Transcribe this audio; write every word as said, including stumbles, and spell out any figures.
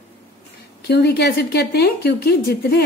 क्यों weak acid कहते हैं? क्योंकि जितने